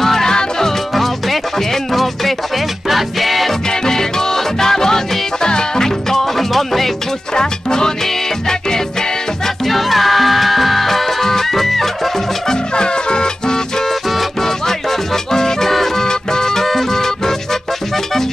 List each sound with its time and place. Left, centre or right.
0.0 s music: centre
0.9 s music: centre
3.8 s music: centre
5.9 s music: centre
7.3 s music: left
9.7 s music: centre
12.4 s music: left
14.4 s music: centre
16.1 s music: left